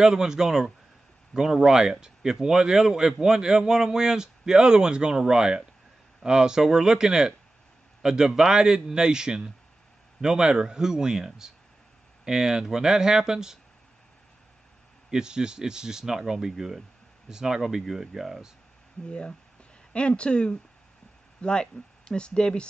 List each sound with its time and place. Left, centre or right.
0.0 s speech: centre
15.0 s speech: centre
19.0 s speech: left